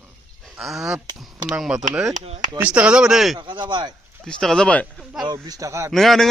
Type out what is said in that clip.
हाब नांमारदोलै। 20 थाखा जाबाय दै। 20 थाखा जाबाय। औ 20 थाखा। नङा।